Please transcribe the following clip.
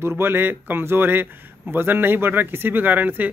दुर्बल है, कमज़ोर है, वज़न नहीं बढ़ रहा किसी भी कारण से।